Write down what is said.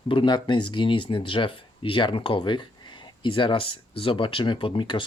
Brunatnej zgnilizny drzew ziarnkowych i zaraz zobaczymy pod mikroskopem.